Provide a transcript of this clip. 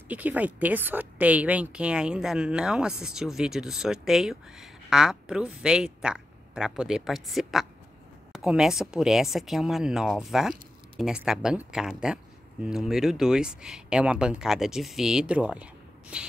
E que vai ter sorteio, hein? Quem ainda não assistiu o vídeo do sorteio, aproveita para poder participar. Começo por essa que é uma nova, nesta bancada, número 2, é uma bancada de vidro, olha.